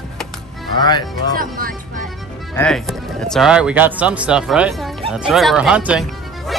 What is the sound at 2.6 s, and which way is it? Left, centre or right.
Speech, centre.